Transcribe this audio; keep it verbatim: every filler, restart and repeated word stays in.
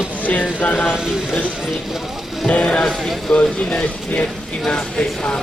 Się za nami grzesznymi, teraz i w godzinę śmierci naszej. Amen.